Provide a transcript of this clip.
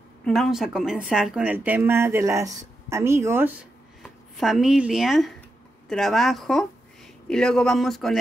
Vamos a comenzar con el tema de los amigos, familia, trabajo, y luego vamos con